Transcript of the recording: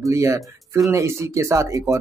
ली है। फिल्म ने इसी के साथ एक और।